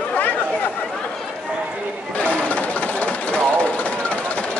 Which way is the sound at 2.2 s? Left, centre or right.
Left.